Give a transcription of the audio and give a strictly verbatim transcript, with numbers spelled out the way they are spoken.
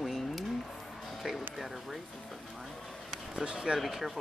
Wings. Kayla's got her braces on, so she's gotta be careful.